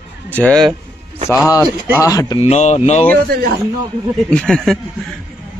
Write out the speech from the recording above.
6 7 8 9 9।